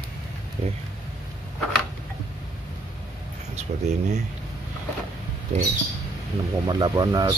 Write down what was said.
Oke, seperti ini. Tuh 6,8.